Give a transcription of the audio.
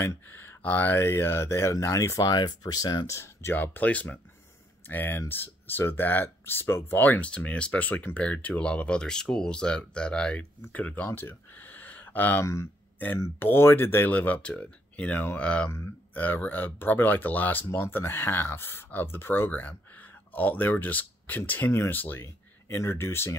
I they had a 95% job placement. And so that spoke volumes to me, especially compared to a lot of other schools that I could have gone to. And boy, did they live up to it. You know, probably like the last month and a half of the program, they were just continuously introducing